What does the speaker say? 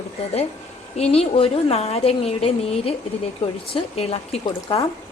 കൊടുത്തത്. ഇനി ഒരു നാരങ്ങയുടെ നീര് ഇതിലേക്ക് ഒഴിച്ച് ഇളക്കി കൊടുക്കാം.